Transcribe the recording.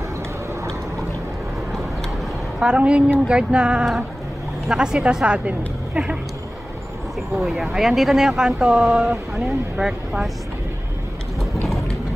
Parang yun yung guard na nakasita sa atin. Si Kuya. Ayan, dito na yung kanto, ano yun? Breakfast.